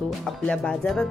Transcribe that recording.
आपल्या बाजारात.